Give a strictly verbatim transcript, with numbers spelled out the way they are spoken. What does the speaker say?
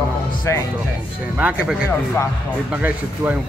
Consente. Non te lo consente. Ma anche perché ti, magari se tu hai un